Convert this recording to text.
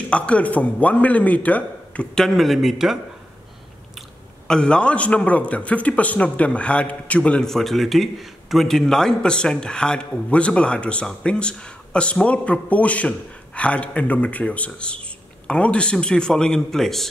Occurred from 1 millimeter to 10 millimeter. A large number of them, 50% of them had tubal infertility, 29% had visible hydrosalpinx, a small proportion had endometriosis. And all this seems to be falling in place.